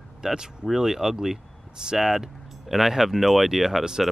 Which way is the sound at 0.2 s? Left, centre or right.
Centre.